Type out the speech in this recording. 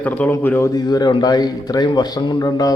എത്രത്തോളം പുരോഗതി ഇതുവരെ ഉണ്ടായി, ഇത്രയും വർഷം കൊണ്ടുണ്ടാകുന്ന.